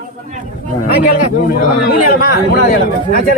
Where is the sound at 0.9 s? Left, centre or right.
Left.